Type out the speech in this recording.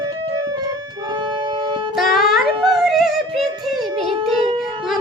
তারপরে পৃথিবীতে।